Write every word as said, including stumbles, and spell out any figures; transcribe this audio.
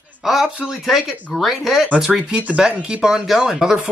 I'll absolutely take it. Great hit. Let's repeat the bet and keep on going. Another four.